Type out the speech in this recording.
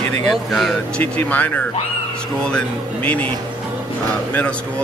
Eating at Chi Chi Minor School in Meany Middle School.